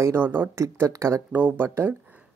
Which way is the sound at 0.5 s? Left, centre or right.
Right.